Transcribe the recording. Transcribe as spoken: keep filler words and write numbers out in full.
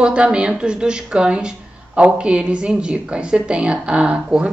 Comportamentos dos cães ao que eles indicam. Aí você tem a, a cor.